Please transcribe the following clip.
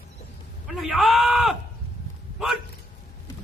มันยา